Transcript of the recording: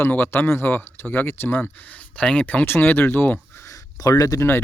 녹았다 하면서 저기 하겠지만, 다행히 병충 애들도 벌레들이나.